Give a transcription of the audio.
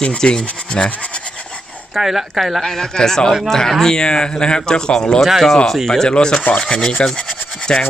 จริง ๆ นะ ใกล้ละใกล้ละ แต่สอบถามเฮียนะครับ เจ้าของรถก็ ใช่สูบสี่ ปาเจโร่สปอร์ตคันนี้ก็แจ้ง